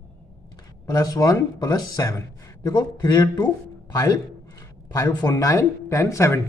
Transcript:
plus 1 plus 7। देखो 3 8 2 5 5 4 9 10 17।